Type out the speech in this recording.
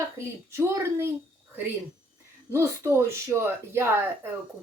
Хліб чорний, хрін. Ну, з того, що я